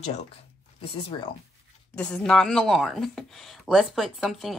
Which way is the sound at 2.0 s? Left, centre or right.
Centre.